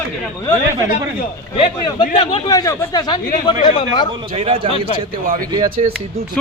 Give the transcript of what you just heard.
એક મિનિટ, બધા ગોઠવાઈ જાઓ, બધા શાંતિથી ગોઠવાઈ જાઓ. જયરાજ આહિર છે તેઓ આવી ગયા છે સીધું જ.